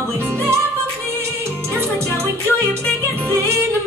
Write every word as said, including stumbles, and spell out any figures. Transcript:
Always there for me. Just like that when you're your biggest enemy.